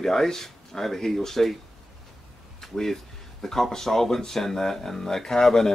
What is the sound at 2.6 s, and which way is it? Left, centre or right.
Speech, centre.